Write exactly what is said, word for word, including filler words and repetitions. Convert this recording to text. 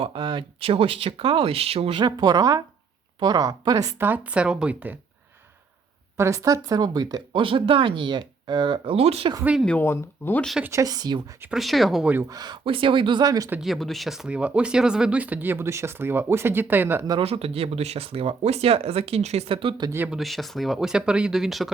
Е, чогось чекали, що вже пора, пора перестати це робити. Перестати це робити. Ожидання е, лучших времен, лучших часів. Про що я говорю? Ось я вийду заміж, тоді я буду щаслива. Ось я розведусь, тоді я буду щаслива. Ось я дітей на- народжу, тоді я буду щаслива. Ось я закінчу інститут, тоді я буду щаслива. Ось я переїду в іншу.